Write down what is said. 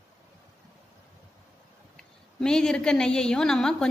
மீதி இருக்க நெய்யையும் நம்ம